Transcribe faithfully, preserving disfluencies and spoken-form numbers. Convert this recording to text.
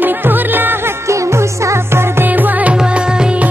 مې تور لحد کې مسافر دی وای وای.